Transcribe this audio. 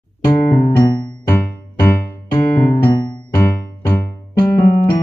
(no speech)